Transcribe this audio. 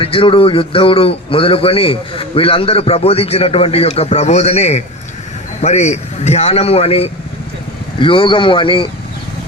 అర్జునుడు, యుద్ధవుడు మొదలుకొని వీళ్ళందరూ ప్రబోధించినటువంటి యొక్క ప్రబోధనే మరి ధ్యానము అని, యోగము అని.